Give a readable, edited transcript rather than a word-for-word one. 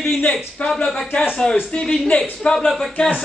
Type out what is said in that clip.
Nicks, Pablo Picasso, Stevie Nicks, Pablo Picasso.